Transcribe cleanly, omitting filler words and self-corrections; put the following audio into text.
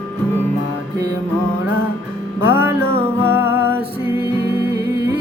তোমাকে মোরা ভালোবাসি।